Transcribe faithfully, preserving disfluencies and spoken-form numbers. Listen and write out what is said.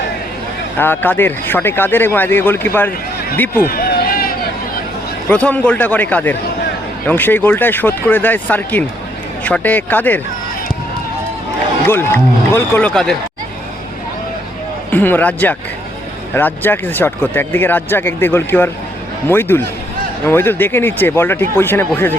আহ, কাদের শটে কাদের এবং এদিকে গোলকিপার দীপু। প্রথম গোলটা করে কাদের এবং সেই গোলটায় শোধ করে দেয় সার্কিন। শটে কাদের, গোল, গোল করলো কাদের। রাজ্জাক, রাজ্জাক শট করতে, একদিকে রাজ্জাক, একদিকে গোলকিপার মইদুল। মইদুল দেখে নিচ্ছে বলটা ঠিক পজিশনে বসেছে।